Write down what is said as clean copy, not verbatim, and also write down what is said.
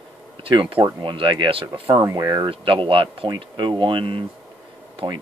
The two important ones, I guess, are the firmware, double lot 0.01,